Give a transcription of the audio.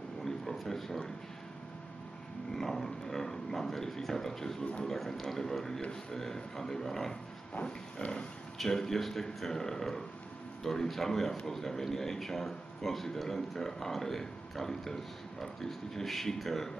Unii profesori. N-am verificat acest lucru, dacă într-adevăr este adevărat. Cert este că dorința lui a fost de a veni aici, considerând că are calități artistice și că